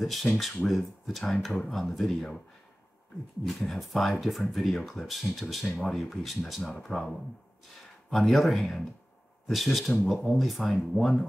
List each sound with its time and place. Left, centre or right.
0.0 s speech: centre
3.4 s speech: centre